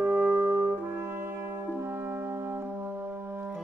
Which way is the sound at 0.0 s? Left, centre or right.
Right.